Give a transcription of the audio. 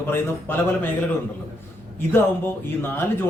പറയുന്ന പല പല മേഖലകളുണ്ടല്ലോ. ഇതാവുമ്പോൾ ഈ 4.